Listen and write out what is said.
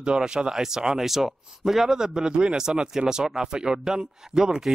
Doorashada ay soconayso magaalada Beledweyne sanadkii lasoo dhaafay oo dhan gobolka.